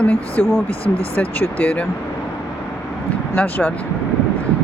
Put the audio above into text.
Них всього 84. На жаль.